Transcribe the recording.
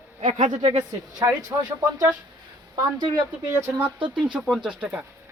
1000 টাকা সেট, শাড়ি 650, পাঞ্জাবি আপনি পেয়ে যাচ্ছেন মাত্র 350 টাকা।